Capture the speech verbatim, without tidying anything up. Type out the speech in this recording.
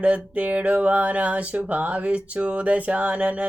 എടുത്തിടുവാനാശു ഭാവിച്ചു ദശാനനൻ.